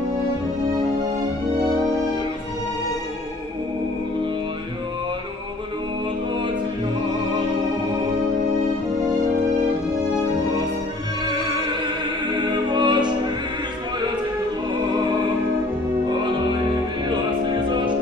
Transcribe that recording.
Безумно я люблю Татьяну, тоскливо жизнь моя текла, она явилась и зажгла.